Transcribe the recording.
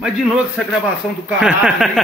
Mas de novo essa gravação do caralho.